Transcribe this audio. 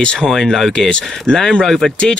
Is high and low gears. Land Rover did